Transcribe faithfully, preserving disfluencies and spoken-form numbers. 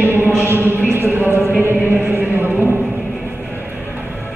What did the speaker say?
По маршруту триста двадцать пять метров в минуту.